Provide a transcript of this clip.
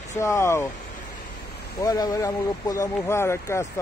Ciao. Ora videmu chi putemu fari ccà.